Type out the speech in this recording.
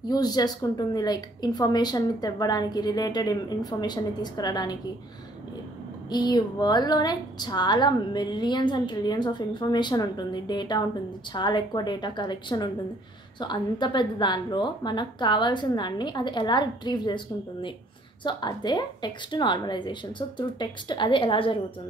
Use చేసుకుంటుంది, like ఇన్ఫర్మేషన్ని తెవ్వడానికి, related ఇన్ఫర్మేషన్ని తీసుకురావడానికి. ఈ వరల్డ్లోనే చాలా millions and trillions of information ఉంటుంది, డేటా ఉంటుంది, చాలా ఎక్కువ డేటా కలెక్షన్ ఉంటుంది. సో అంత పెద్ద దానిలో మనకు కావాల్సిన దాన్ని అది ఎలా రిట్రీవ్ చేసుకుంటుంది, సో అదే text normalization. So through text అదే ఎలా జరుగుతుంది.